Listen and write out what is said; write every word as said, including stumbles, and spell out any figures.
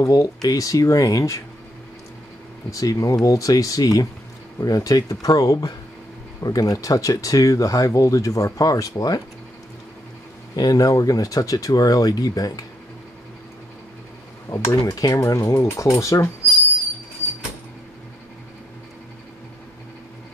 Millivolt A C range. You can see millivolts A C. We're gonna take the probe, we're gonna touch it to the high voltage of our power supply, and now we're gonna touch it to our L E D bank. I'll bring the camera in a little closer.